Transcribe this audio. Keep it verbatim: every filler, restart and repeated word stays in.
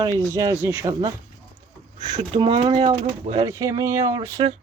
İzleyeceğiz inşallah. Şu dumanlı yavru bu erkeğimin yavrusu.